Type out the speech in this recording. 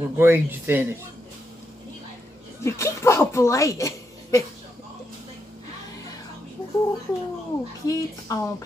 What grade you finish? You keep on playing. Ooh, keep on.